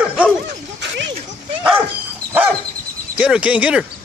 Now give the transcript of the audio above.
Get her, King, get her.